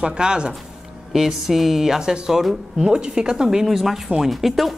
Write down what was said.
Sua casa, esse acessório notifica também no smartphone. Então